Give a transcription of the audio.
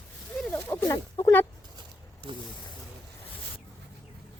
Okunat, okunat.